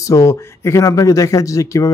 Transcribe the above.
So এখানে আপনাকে দেখা যাচ্ছে যে কীভাবে।